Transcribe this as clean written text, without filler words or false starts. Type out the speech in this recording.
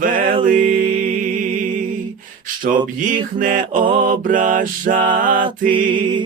Вели, щоб їх не ображати.